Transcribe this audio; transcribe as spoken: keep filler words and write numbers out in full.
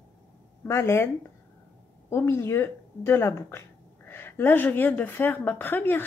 ma laine au milieu de la boucle. Là, je viens de faire ma première.